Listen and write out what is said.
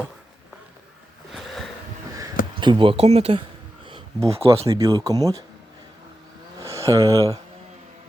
Тут була комната, був класний білий комод.